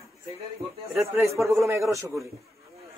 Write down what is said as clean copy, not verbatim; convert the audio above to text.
এটার প্রাইস পড়বে 1100 করে।